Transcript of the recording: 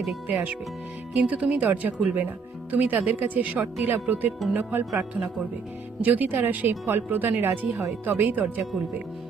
দেখতে আসবে, কিন্তু তুমি দরজা খুলবে না। তুমি তাদের কাছে ষটতিলা ব্রতের পুণ্যফল প্রার্থনা করবে। যদি তারা সেই ফল প্রদানে রাজি হয় তবেই দরজা খুলবে।